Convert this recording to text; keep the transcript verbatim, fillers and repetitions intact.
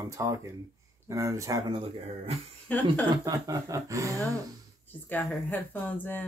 I'm talking, and I just happen to look at her. Yeah, she's got her headphones in.